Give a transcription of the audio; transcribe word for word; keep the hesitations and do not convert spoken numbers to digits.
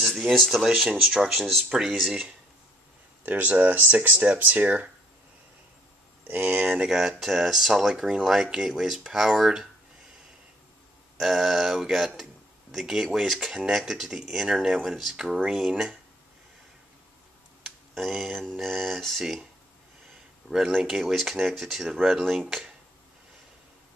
This is the installation instructions. It's pretty easy. There's uh, six steps here. And I got uh, solid green light, gateways powered. Uh, we got the gateway is connected to the internet when it's green. And uh, let's see, Redlink gateway is connected to the Redlink.